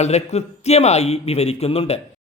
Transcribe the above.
വളരെ കൃത്യമായി വിവരിക്കുന്നുണ്ട്.